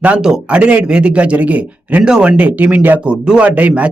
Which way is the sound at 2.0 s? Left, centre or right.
Centre.